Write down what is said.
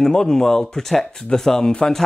In the modern world, protect the thumb fantastically.